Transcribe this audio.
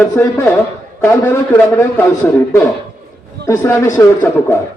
वरसई ब, कालभैरव क्रीडा मंडळ काळसरी ब. तिसरा आणि शेवटचा पुकार.